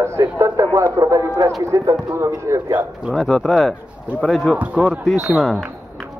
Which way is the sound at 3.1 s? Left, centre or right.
Centre.